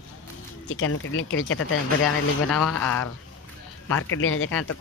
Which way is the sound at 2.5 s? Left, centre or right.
Centre.